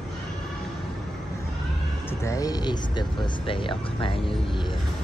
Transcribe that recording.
Today is the first day of Khmer New Year.